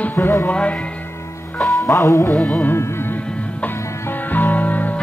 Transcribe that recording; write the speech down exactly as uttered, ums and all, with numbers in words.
Felt like my woman.